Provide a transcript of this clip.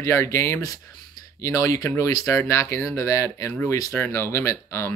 Yard games, you know, you can really start knocking into that and really starting to limit